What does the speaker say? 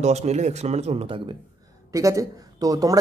10 নিলেও এক্সের মান 0 থাকবে, ঠিক আছে। তো তোমরা।